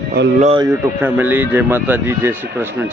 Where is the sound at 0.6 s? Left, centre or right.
Centre.